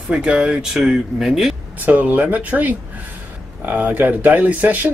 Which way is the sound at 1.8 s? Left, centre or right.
Right.